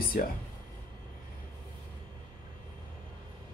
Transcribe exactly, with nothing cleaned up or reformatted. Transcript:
Polícia.